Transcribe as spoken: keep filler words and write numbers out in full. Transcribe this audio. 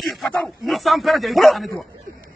Fataru. Ni san pɛrɛ jɛ i ani tuwa.